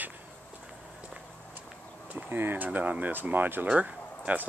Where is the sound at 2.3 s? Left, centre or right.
Right.